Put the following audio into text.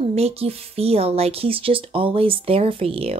Make you feel like he's just always there for you.